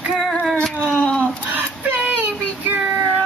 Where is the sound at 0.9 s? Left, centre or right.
Centre.